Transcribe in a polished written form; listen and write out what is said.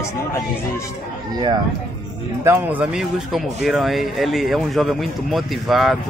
Nunca desista. Yeah. Então, meus amigos, como viram aí, ele é um jovem muito motivado.